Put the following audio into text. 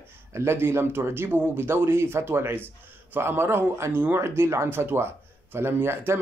الذي لم تعجبه بدوره فتوى العز، فأمره أن يعدل عن فتواه، فلم يأتمر.